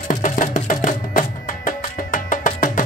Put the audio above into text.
(no speech)